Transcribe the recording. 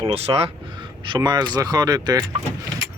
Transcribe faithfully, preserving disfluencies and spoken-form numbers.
Полоса, що має заходити.